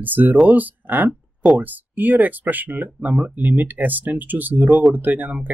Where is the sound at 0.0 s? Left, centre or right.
Right.